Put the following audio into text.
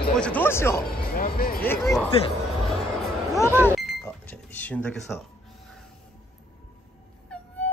おい、どうしよう。えぐいって。やばい。あ、じゃあ一瞬だけさ。